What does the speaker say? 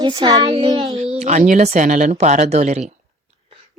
అన్యుల సేనలను పారదోలిరి.